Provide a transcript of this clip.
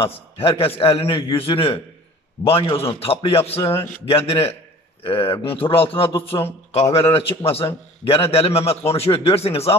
Herkes elini, yüzünü, banyosunu taplı yapsın, kendini kontrol altına tutsun, kahvelere çıkmasın. Gene Deli Mehmet konuşuyor diyorsunuz.